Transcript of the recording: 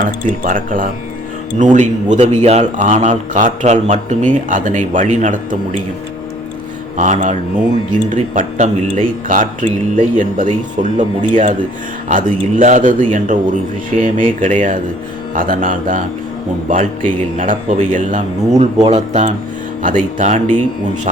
வானத்தில் பறக்கலாம் நூலின் உதவியால். ஆனால் காற்றால் மட்டுமே அதனை வழி நடத்த முடியும். ஆனால் நூல் இன்றி பட்டம் இல்லை, காற்று இல்லை என்பதை சொல்ல முடியாது. அது இல்லாதது என்ற ஒரு விஷயமே கிடையாது. அதனால்தான் உன் வாழ்க்கையில் நடப்பவை எல்லாம் நூல் போலத்தான். அதை தாண்டி உன்